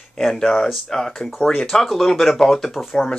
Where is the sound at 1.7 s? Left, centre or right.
Centre.